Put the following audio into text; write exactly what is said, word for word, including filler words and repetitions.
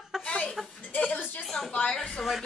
Hey, it was just on fire, so I.